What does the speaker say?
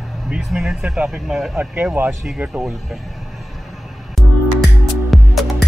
20 minute से traffic में अटके वाशी के टोल पे।